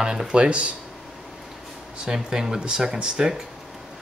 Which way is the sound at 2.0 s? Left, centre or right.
Centre.